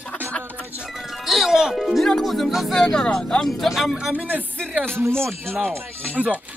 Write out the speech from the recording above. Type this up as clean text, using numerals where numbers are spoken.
Iwa, mina ndikuze musaseka ka. I'm in a serious mode now. Nzwa.